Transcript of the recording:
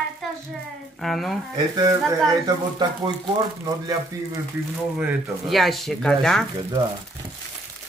Это же... А ну. Это вот такой корп, но для пивного этого. Ящика, да? Да.